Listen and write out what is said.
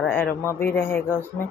Aroma भी रहेगा उसमें।